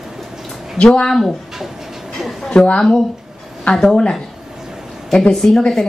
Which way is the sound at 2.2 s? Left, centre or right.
Centre.